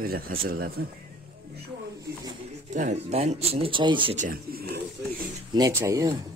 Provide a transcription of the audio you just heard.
Böyle hazırladım. Ben şimdi çay içeceğim. Ne çayı?